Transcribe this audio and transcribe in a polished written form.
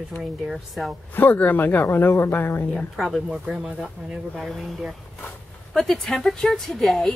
Reindeer, so. Or Grandma got run over by a reindeer. Yeah, probably more Grandma got run over by a reindeer. But the temperature today